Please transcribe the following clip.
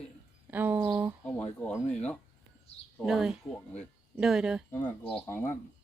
เอา เอาหมายก่อนนี่เนาะ ก่อ เลย กวางเลย โดยโดย นั่นน่ะก่อขังนั้น